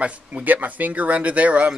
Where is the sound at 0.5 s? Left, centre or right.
Right.